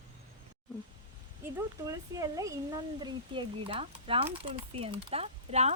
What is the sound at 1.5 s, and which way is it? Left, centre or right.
Speech, centre.